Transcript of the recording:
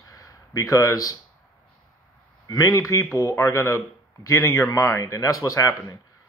Because many people are going to get in your mind, and that's what's happening.